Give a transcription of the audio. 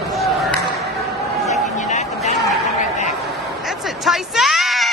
Second, you knock them down and they come right back. That's it, Tyson!